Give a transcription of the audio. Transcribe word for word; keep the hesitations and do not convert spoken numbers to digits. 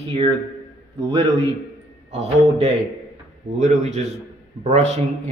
Here literally a whole day, literally just brushing.